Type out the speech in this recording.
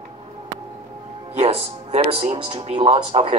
Yes, there seems to be lots of